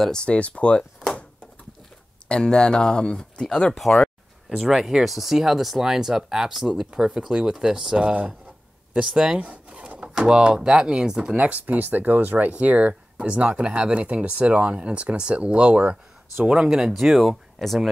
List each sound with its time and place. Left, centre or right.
0.0 s speech: centre
2.2 s speech: centre
4.5 s speech: centre
9.4 s speech: right
11.3 s speech: right; by 16.9 s centre
16.9 s speech: centre